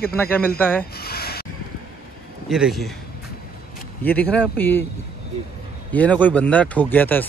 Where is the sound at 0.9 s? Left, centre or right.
Left.